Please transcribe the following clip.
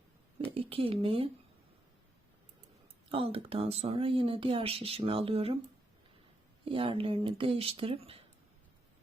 Ve iki ilmeği aldıktan sonra yine diğer şişimi alıyorum. Yerlerini değiştirip.